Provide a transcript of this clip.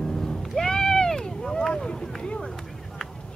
Yay! Now watch, you can feel it.